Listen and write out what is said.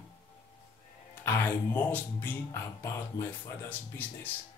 I must be about my Father's business.